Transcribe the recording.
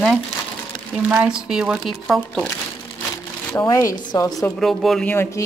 Né? E mais fio aqui que faltou. Então é isso, ó. Sobrou o bolinho aqui.